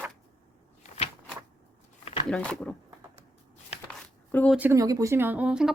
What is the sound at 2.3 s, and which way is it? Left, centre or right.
Speech, centre.